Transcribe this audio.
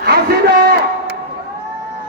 Hasina.